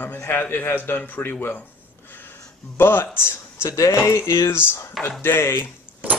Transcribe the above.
It has done pretty well. But today is a day.